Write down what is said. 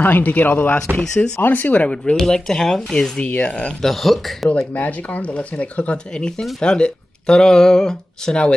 Trying to get all the last pieces. Honestly, what I would really like to have is the hook, little like magic arm that lets me like hook onto anything. Found it. Ta-da! So now with